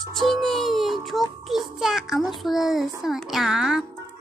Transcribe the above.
Çiçeği çok güzel ama suları var. Ya.